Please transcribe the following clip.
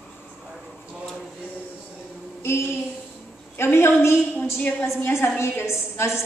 E eu me reuni um dia com as minhas amigas. Nós